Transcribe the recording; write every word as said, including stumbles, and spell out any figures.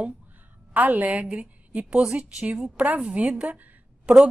Alegre e positivo para a vida.